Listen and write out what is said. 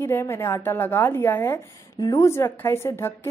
है, मैंने आटा लगा लिया है, लूज रखा है, इसे ढक के।